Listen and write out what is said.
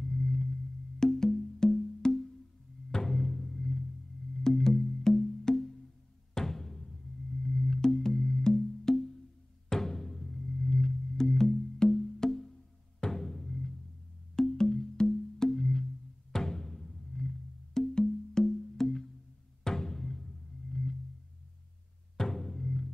(no speech)